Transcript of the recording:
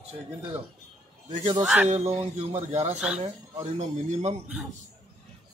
गिनते जाओ। देखिए दोस्तों, ये लोगों की उम्र 11 साल है और इन्होंने मिनिमम।